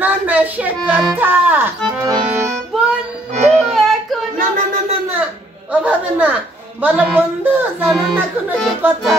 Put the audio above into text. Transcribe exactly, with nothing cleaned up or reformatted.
না সে কথা। বন্ধু এখন না না না না না, ওভাবে না, বলো বন্ধু জানো না কোনো সে কথা।